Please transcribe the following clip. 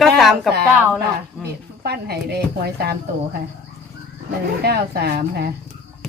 ก็3กับ9เนาะ ค่ะฟันไห้เลขหวยสามตัวค่ะ193ค่ะ